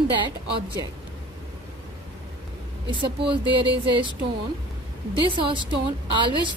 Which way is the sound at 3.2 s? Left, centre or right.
Right.